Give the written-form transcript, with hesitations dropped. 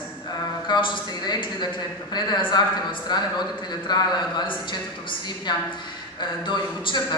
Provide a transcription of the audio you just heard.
Kao što ste i rekli, dakle, predaja zahtjeva od strane roditelja trajala je od 24. svibnja do jučer.